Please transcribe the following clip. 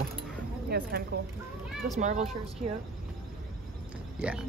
Yeah, it's kind of cool. This Marvel shirt is cute. Yeah.